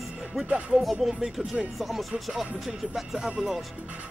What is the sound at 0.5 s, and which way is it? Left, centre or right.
Speech, right.